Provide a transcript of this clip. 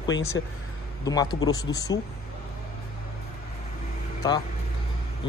Sequência do Mato Grosso do Sul, tá?